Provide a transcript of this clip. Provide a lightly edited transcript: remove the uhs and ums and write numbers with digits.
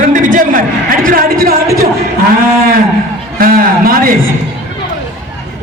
வந்து விஜயகுமார் அடிச்சிடும் அடிச்சிடும் அடிச்சிடும். மாதேஷ்.